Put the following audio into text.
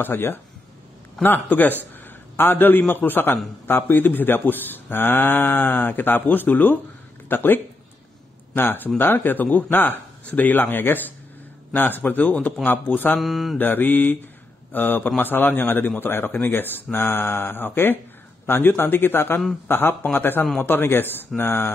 Saja. Nah, tuh guys, ada 5 kerusakan, tapi itu bisa dihapus. Nah, kita hapus dulu, kita klik. Nah, sebentar kita tunggu. Nah, sudah hilang ya guys. Nah, seperti itu untuk penghapusan dari permasalahan yang ada di motor Aerox ini guys. Nah, oke. Lanjut nanti kita akan tahap pengetesan motor nih guys. Nah,